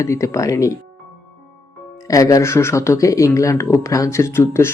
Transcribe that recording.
দিতে পারেনি। 1100 শতকে ইংল্যান্ড ও ফ্রান্সের যুদ্ধের।